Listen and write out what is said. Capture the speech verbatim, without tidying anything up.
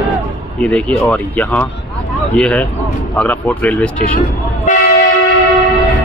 ये देखिए, और यहाँ ये है आगरा fort railway station.